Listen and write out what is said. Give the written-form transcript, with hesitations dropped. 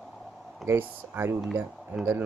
Guys, ആരുമില്ല എന്തായാലും.